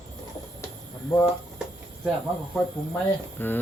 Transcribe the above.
คันบ่แซ่บมันก็ค่อยปรุงใหม่